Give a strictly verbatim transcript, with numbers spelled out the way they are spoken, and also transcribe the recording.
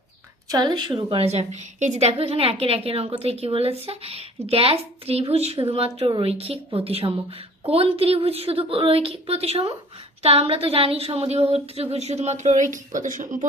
চলো শুরু করা যাক। এই যে দেখো, এখানে একের একের অঙ্কতে কি বলেছে? ড্যাশ ত্রিভুজ শুধুমাত্র রৈখিক প্রতিসম। কোন ত্রিভুজ শুধু রৈখিক প্রতিসম? তা আমরা তো জানি সমদ্বিবাহু ত্রিভুজ শুধুমাত্র রৈখিক প্রতিসম।